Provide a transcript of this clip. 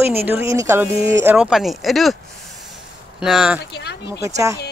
Ini duri ini kalau di Eropa nih. Aduh. Nah, mau kecah.